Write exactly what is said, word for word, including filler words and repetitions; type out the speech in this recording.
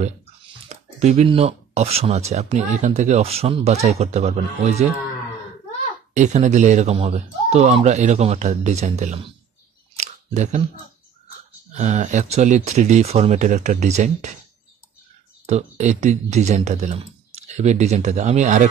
বিভিন্ন অপশন আছে, আপনি এখান থেকে অপশন বাছাই করতে পারবেন। ওই যে এখানে দিলে এরকম হবে, তো আমরা এরকম একটা ডিজাইন দিলাম। দেখেন actually three D ফরম্যাটের একটা ডিজাইন। তো এই ডিজাইনটা দিলাম, এবার ডিজাইনটা দিলাম। আমি আরেক।